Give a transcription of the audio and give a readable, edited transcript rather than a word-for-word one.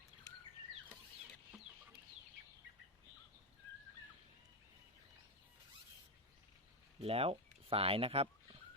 แล้วสายนะครับ